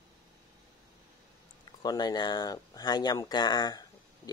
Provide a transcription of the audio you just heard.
Con này là 25KA.